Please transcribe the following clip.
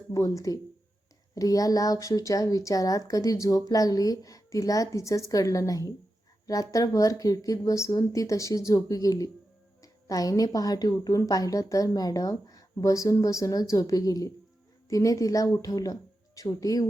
बोलते. रियाला अक्षूच्या विचारात कधी झोप लागली तिला तिचंच कळलं नाही. रात्रभर खिडकीत बसून ती तशीच झोपी गेली. ताईने पहाटे उठून पाहिलं तर मॅडम बसून बसूनच झोपी गेली. तिने तिला उठवलं, छोटी.